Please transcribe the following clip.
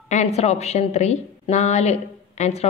Answer option 3, 4. Answer.